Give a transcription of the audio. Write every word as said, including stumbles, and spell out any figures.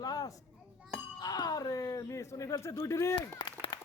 Last. আরে miss, উনি ফেলছে দুইটি রিং।